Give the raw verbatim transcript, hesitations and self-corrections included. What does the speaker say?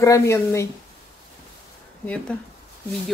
Огроменный. Это видео.